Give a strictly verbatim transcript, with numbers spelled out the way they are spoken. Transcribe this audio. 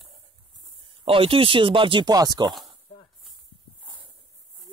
O, i tu już jest bardziej płasko.